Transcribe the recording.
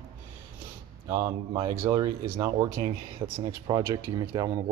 My auxiliary is not working. That's the next project. You can make that one work.